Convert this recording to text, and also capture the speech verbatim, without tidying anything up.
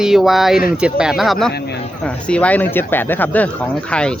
ซี วาย หนึ่งเจ็ดแปด นะครับเนาะ อ่า ซี วาย หนึ่งเจ็ดแปดนะครับเด้อของไข่